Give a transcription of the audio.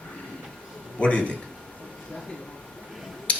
What you think?